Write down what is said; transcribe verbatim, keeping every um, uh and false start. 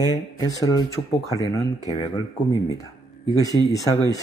에서를 축복하려는 계획을 꾸밉니다. 이것이 이삭의